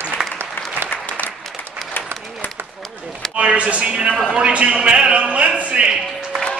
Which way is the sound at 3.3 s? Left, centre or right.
Right.